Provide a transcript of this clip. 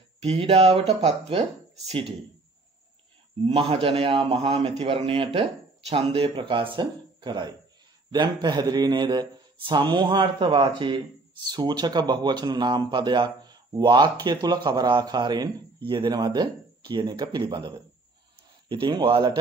පීඩාවට පත්ව සිටී. මහජනයා මහා මැතිවරණයට ඡන්දය ප්‍රකාශ කරයි. දැන් පැහැදිලි නේද? සමූහාර්ථවාචී සූචක බහුවචන නාම පදයක් වාක්‍ය තුල කවර ආකාරයෙන් යෙදෙනවද කියන එක පිළිබඳව. ඉතින් ඔයාලට.